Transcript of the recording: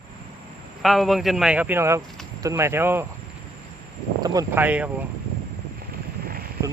พามาเบิ่งต้นไม้ครับพี่น้องครับต้นไม้แถว ตำบลไผ่ครับผม ต้น